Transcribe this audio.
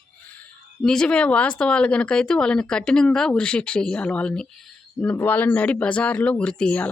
నిజమే వాస్తవాలు కనుక అయితే వాళ్ళని కఠినంగా ఉరిశిక్ష వేయాలి. వాళ్ళని నడి బజార్లో ఉరి తీయాలి.